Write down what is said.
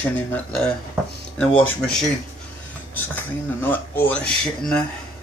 In the wash machine. Just cleaning up all the shit in there.